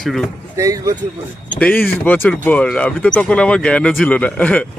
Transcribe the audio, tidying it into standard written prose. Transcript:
শুরু। 23 বছর পরে। 23 বছর পর। আমি তো তখন আমার জ্ঞানও ছিল না।